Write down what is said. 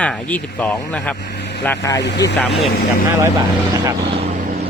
522 นะครับ ราคาอยู่ที่ 30,000กับ500 บาทนะครับ